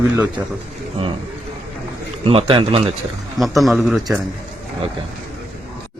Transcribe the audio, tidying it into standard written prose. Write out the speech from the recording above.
వీళ్ళు వచ్చారు. మొత్తం ఎంతమంది వచ్చారు? మొత్తం నలుగురు వచ్చారండి. ఓకే.